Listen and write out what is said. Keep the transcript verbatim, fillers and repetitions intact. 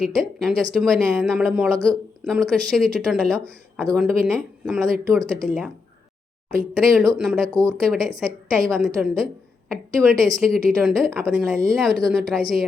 ഇട്ട് ഞാൻ ജസ്റ്റ് പിന്നെ നമ്മൾ മുളക് നമ്മൾ ക്രഷ് ചെയ്തിട്ടിട്ടുണ്ടല്ലോ, അതുകൊണ്ട് പിന്നെ നമ്മളത് ഇട്ട് കൊടുത്തിട്ടില്ല. അപ്പോൾ ഇത്രയേ ഉള്ളൂ, നമ്മുടെ കൂർക്ക ഇവിടെ സെറ്റായി വന്നിട്ടുണ്ട്. അടിപൊളി ടേസ്റ്റിൽ കിട്ടിയിട്ടുണ്ട്. അപ്പോൾ നിങ്ങളെല്ലാവരും ഇതൊന്ന് ട്രൈ ചെയ്യണം.